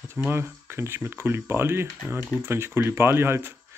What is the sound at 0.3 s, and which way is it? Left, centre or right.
Speech, right.